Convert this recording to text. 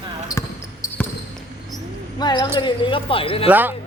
ไม่แล้วคือทีนี้ก็ปล่อยด้วยนะ แล้ว